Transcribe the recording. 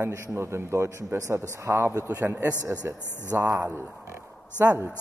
Lateinischen oder im Deutschen besser. Das H wird durch ein S ersetzt. Saal. Salz.